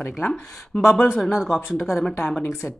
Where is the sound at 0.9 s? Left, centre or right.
Centre.